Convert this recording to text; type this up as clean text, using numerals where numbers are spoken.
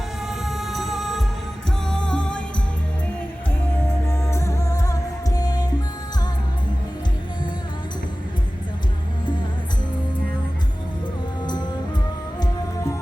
คอย เวลา เทมันปีหน้า จะมาสู่ขอ